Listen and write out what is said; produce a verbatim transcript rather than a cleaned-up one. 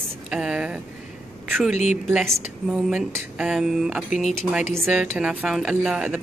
Uh, truly blessed moment. Um, I've been eating my dessert and I found Allah at the